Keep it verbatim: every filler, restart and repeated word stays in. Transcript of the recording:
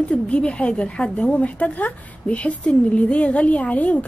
انت بتجيبي حاجة لحد هو محتاجها بيحس ان الهدية غالية عليه.